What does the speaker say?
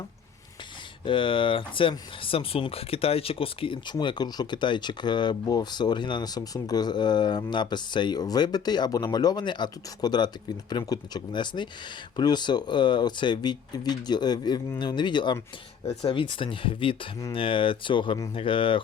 Це Samsung китайчик. Чому я кажу, що китайчик? Бо в оригінальному Samsung напис цей вибитий або намальований, а тут в квадратик він в прямокутничок внесений. Плюс оцей відділ, не відділ, а ця відстань від цього.